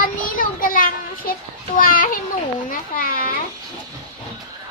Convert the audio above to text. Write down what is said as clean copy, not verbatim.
อนนี้ลุงกำลังเช็ดตัวให้หมูนะคะ